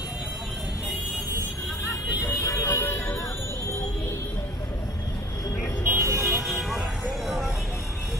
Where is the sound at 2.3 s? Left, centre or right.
Left.